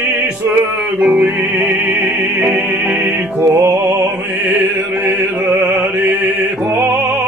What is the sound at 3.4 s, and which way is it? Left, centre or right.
Music, right.